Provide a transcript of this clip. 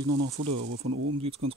Noch nach Futter, aber von oben sieht es ganz